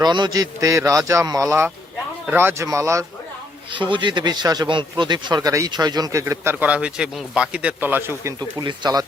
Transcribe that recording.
রণজিৎ দে, রাজমালা, শুভজিৎ বিশ্বাস এবং প্রদীপ সরকার, এই 6 জনকে গ্রেপ্তার করা হয়েছে এবং বাকিদের তল্লাশিও কিন্তু পুলিশ চালাচ্ছে।